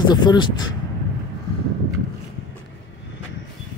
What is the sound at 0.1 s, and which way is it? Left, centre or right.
Speech, centre.